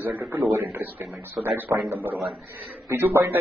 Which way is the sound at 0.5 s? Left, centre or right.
Right.